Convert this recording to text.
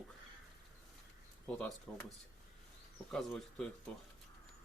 Полтавської області. Показувати, хто і хто.